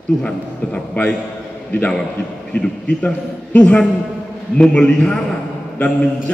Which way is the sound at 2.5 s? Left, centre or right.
Centre.